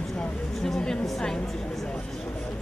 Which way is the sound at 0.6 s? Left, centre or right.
Centre.